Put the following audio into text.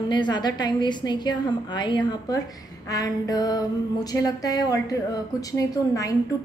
हमने ज़्यादा time waste नहीं किया, हम आए यहाँ पर एंड मुझे लगता है कुछ नहीं तो 9 to